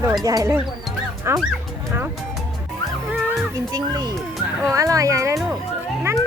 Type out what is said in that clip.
โดดใหญ่เลย เอาเอา กินจิ้งหรีด โอ้อร่อยใหญ่เลยลูก นั่น